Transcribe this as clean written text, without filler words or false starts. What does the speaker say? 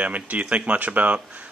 I mean, do you think much about